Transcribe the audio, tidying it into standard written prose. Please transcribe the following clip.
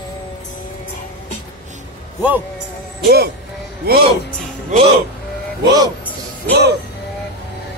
Wow. Wow. Wow. Wow. Wow. Wow.